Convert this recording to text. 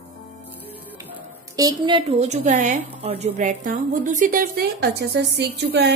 1 minute हो चुका है और जो ब्रेड था वो दूसरी तरफ से अच्छा सा सेक चुका है।